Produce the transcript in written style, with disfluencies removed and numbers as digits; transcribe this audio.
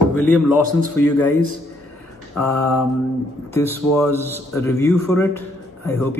William Lawson's for you guys. This was a review for it. I hope